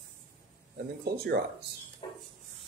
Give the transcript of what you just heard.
And then close your eyes.